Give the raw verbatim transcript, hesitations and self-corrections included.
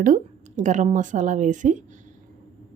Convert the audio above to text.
గరం మసాలా వేసి.